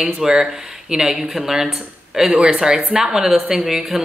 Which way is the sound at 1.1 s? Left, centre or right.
Centre.